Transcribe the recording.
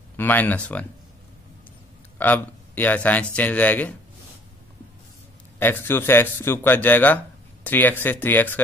-1। अब यह science change हो जाएगी, एक्स क्यूब से x cube cut जाएगा, 3x से 3x।